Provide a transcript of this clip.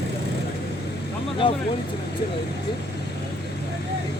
Phone ఇచ్చి.